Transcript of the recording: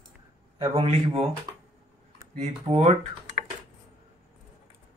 এবং লিখব রিপোর্ট।